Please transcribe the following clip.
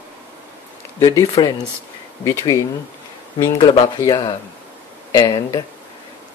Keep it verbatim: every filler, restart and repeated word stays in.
The difference between Mingalaba Phaya and.